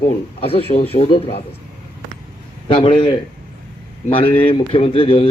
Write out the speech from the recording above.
कोण असं शोधत राहत असतं. त्यामुळे माननीय मुख्यमंत्री देवेंद्र.